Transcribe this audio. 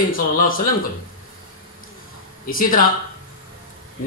सल्लल्लाहु अलैहि वसल्lam को। इसी तरह।